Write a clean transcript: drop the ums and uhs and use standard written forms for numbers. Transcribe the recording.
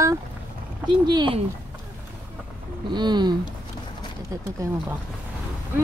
Jinjin. Ito kayo mo ba?